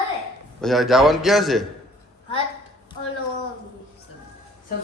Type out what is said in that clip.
પછી આ જવાનું ક્યાં છે? ઓલો.